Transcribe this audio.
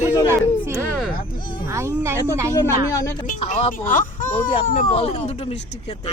এত কিলো আমি অনেক খাওয়াবো। বৌদি আপনি বলেন দুটো মিষ্টি খেতে।